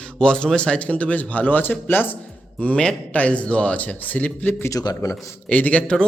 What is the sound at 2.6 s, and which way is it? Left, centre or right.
Speech, centre.